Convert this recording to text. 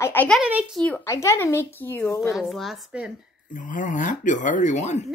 I gotta make you a little. Dad's last spin. No, I don't have to. I already won.